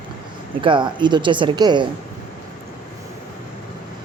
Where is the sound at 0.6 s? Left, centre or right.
Centre.